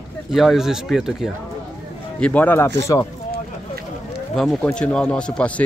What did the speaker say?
E olha os espetos aqui, ó. E bora lá, pessoal. Vamos continuar o nosso passeio.